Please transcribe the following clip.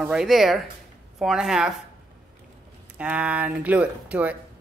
Right there, 4.5, and glue it to it.